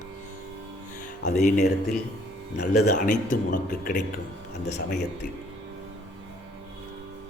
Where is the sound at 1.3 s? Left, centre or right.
Left.